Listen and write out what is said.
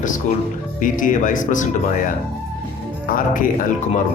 School PTA vice പ്രസിഡന്റുമായ RK Anilkumar.